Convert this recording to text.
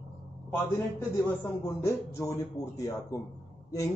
18 ദിവസം കൊണ്ട് ജോലി പൂർത്തിയാക്കും.